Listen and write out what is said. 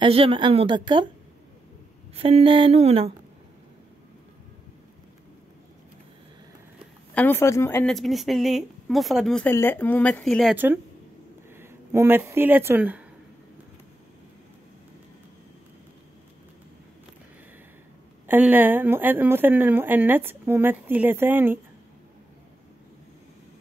الجمع المذكر فنانون. المفرد المؤنث بالنسبة لمفرد ممثلات، ممثلة. المثنى المؤنث ممثلتان.